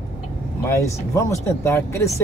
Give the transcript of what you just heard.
Mas vamos tentar crescer.